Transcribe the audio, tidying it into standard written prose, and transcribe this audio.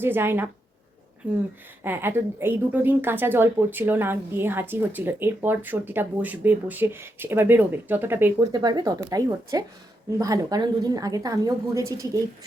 যায় না। এত এই দুটো দিন কাঁচা জল পড়ছিল নাক দিয়ে, হাঁচি হচ্ছিলো। এরপর সর্দিটা বসবে, বসে এবার বেরোবে, যতটা বের করতে পারবে ততটাই হচ্ছে ভালো। কারণ দুদিন আগে তো আমিও ভুগেছি ঠিক এই।